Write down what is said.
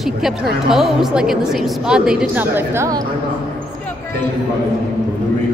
She kept her toes like in the same spot. They did not lift up. Taken by the Purdue.